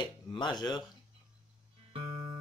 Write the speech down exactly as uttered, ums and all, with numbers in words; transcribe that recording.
Majeur.